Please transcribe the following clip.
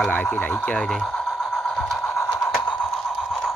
Lại khi đẩy chơi đi.